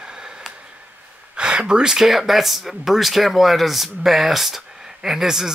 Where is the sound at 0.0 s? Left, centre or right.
Centre.